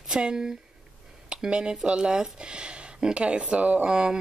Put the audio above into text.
10 minutes or less. Okay, so